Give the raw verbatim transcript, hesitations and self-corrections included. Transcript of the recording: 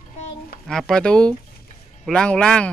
Apa tuh? Ulang, ulang.